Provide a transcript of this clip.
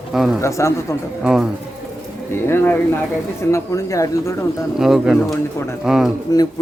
అవును. ప్రశాంతత ఉంటుంది. అవును. నాకైతే చిన్నప్పటి నుంచి వాటితో ఉంటాను. ఓకే అండి. వండి కూడా.